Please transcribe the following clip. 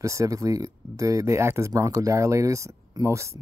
Specifically, they act as bronchodilators. Most